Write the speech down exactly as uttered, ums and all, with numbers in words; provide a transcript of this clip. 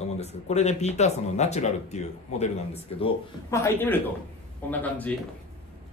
思うんですけど、これね、ピーターソンのナチュラルっていうモデルなんですけど、まあ履いてみるとこんな感じ。